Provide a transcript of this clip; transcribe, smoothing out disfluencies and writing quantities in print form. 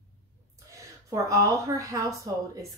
For all her household is